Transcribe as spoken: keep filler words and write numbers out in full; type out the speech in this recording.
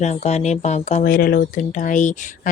రాగానే బాగా వైరల్ అవుతుంటాయి.